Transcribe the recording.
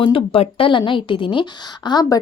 ಒಂದು ಬಟ್ಟಲನ್ನು ಇಟ್ಟಿದ್ದೀನಿ. ಆ.